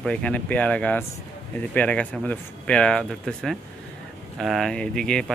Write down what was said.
এখানে পেয়ারা গাছ, এই যে পেয়ারা গাছের মধ্যে পেয়ারা ধরতেছে। এদিকে।